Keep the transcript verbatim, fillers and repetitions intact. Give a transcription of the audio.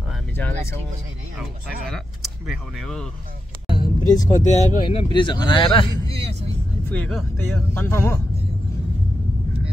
हामी जाँदैछौँ, उता गएर देखाउने हो। ब्रिज खोज्दै आएको होइन, ब्रिज हराएर आइपुगेको, त्यही हो, कन्फर्म हो।